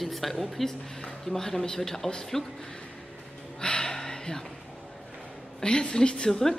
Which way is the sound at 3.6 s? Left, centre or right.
Centre.